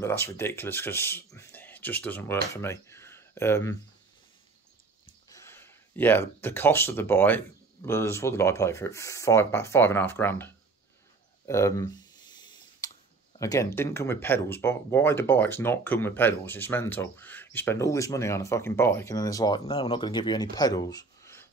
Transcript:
But that's ridiculous because it just doesn't work for me. Yeah, the cost of the bike was, what did I pay for it? About 5.5 grand. Again, didn't come with pedals, but why do bikes not come with pedals? It's mental. You spend all this money on a fucking bike and then it's like, no, we're not going to give you any pedals.